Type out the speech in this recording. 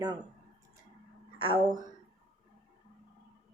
น้อง เอา